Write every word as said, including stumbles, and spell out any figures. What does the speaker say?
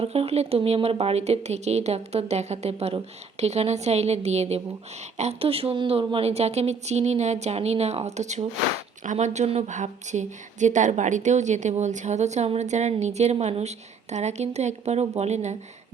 দরকার হলে তুমি আমার বাড়িতে থেকেই ডাক্তার দেখাতে পারো, ঠিকানা চাইলে দিয়ে দেবো। এত সুন্দর, মানে যাকে আমি চিনি না, জানি না, অথচ আমার জন্য ভাবছে যে তার বাড়িতেও যেতে বলছে। অথচ আমরা যারা নিজের মানুষ তারা কিন্তু একবারও বলে না।